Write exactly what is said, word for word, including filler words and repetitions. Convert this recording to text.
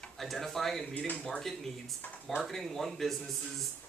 Identifying and meeting market needs, marketing one business's.